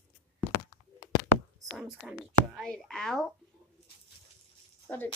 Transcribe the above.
Slime's kind of dried out, but it